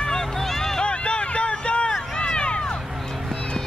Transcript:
Dirt, dirt, dirt, dirt!